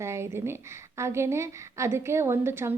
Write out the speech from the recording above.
ಇದ್ದೀನಿ. ಹಾಗೆಯೇ ಅದಕ್ಕೆ ಒಂದು ಚಮಚ.